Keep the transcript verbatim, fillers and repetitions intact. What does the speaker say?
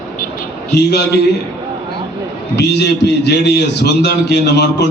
ಹೀಗಾಗಿ B J P J D S ಹೊಂದಾಣಿಕೆಯನ್ನು ಮಾಡಿಕೊಂಡು.